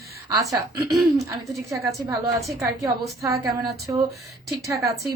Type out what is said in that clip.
আচ্ছা, আমি তো ঠিকঠাক আছি, ভালো আছি। কার কি অবস্থা, কেমন আছো? ঠিকঠাক আছি।